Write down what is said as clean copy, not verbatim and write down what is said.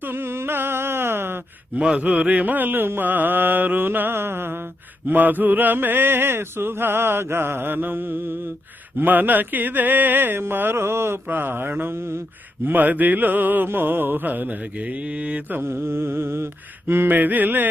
తున్నా మధురిమలు మారునా, మధురమే సుధాగానం, మనకిదే మరో ప్రాణం, మదిలో మోహన గీతం మెదిలే.